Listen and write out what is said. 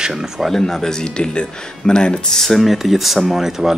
አሸንፏል እና በዚህ ድል ምን አይነት ስሜት እየተሰማው ነው የተባለው።